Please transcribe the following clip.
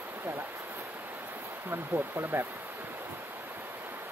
แต่ละ มันโหดคนละแบบ